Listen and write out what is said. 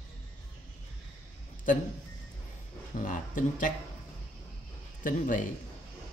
Tính là tính chất, tính vị.